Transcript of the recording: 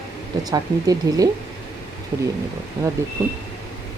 একটা ছাঁকনিতে ঢেলে ছড়িয়ে নেব। এবার দেখুন।